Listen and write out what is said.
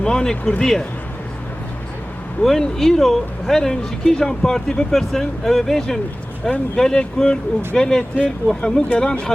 Zimanê Kurdî ye. Win îro herin ji kîjan partî bipirsin ew ê bêjin em gelê Kurd û gelê Tirk û hemû gelan.